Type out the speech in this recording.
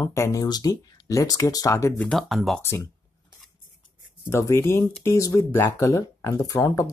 10 USD. Let's get started with the unboxing. The variant is with black color and the front of